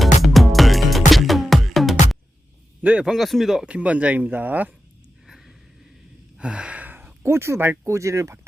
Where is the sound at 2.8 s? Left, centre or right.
Right.